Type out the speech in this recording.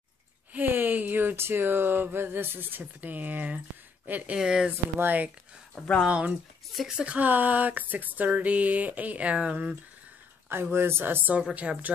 Hey YouTube, this is Tiffany. It is like around 6 o'clock, 6:30 a.m. I was a sober cab driver.